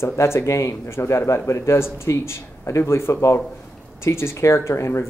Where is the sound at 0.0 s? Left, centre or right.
Left.